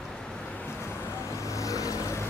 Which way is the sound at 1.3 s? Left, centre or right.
Left.